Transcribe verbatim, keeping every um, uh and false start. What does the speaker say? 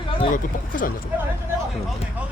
야, 이거 또 뻑뻑하지 않냐 좀? 그러네.